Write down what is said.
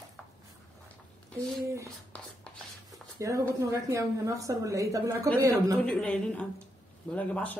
إيه يا لهوي بطني وجعتني قوي، أنا هخسر ولا إيه؟ طب العقاب إيه يا لبنى؟ بتقولي قليلين قوي، بقول لها أجيب 10.